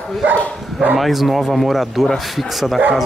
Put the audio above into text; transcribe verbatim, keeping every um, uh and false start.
A mais nova moradora fixa da casa.